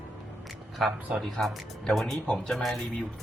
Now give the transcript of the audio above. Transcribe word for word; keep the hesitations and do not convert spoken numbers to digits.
ครับ สวัสดีครับ เดี๋ยววันนี้ผมจะมารีวิว